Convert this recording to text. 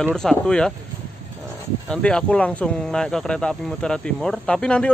Jalur 1 ya. Nanti aku langsung naik ke kereta api Mutiara Timur, tapi nanti